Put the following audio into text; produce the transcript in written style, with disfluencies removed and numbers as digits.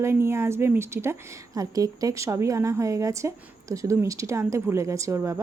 নিয়ে আসবে মিষ্টিটা। আর কেক টেক সবই আনা হয়ে গেছে, তো শুধু মিষ্টিটা আনতে ভুলে গেছে ওর বাবা।